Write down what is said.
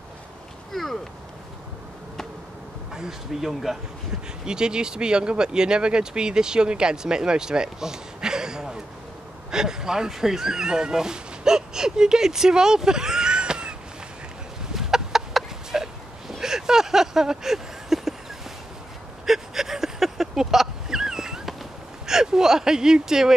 I used to be younger. You did used to be younger, but you're never going to be this young again, so make the most of it. Oh, no. I don't climb trees anymore, Mum. You're getting too old for... What? What are you doing?